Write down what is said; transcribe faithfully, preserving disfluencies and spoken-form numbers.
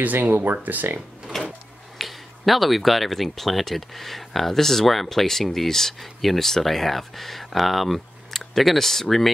Using will work the same. Now that we've got everything planted, uh, this is where I'm placing these units that I have. Um, they're gonna remain.